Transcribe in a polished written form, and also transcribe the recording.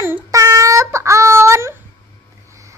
តើប្អូន?